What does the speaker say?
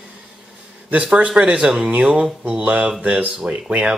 This first spread is a new love this week. We have